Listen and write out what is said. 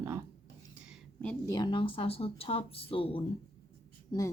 เนาะ เม็ดเดียวน้องสาวชอบ 01